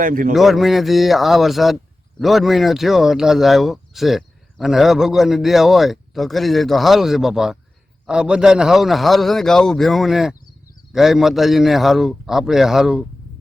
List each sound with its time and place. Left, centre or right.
0.0 s speech: right
0.3 s speech: centre